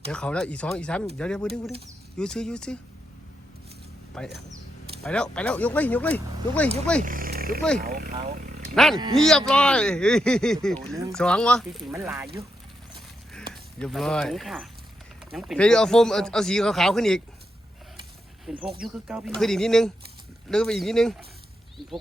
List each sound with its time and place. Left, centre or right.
0.1 s speech: centre
4.2 s speech: centre
7.0 s a sound: right
7.8 s speech: right
8.7 s speech: centre
13.5 s speech: centre
18.7 s speech: centre